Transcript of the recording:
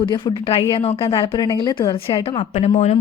പുതിയ food try ചെയ്യാൻ നോക്കാൻ താല്പര്യമുണ്ടെങ്കിൽ തീർച്ചയായിട്ടും അപ്പനും മോനും.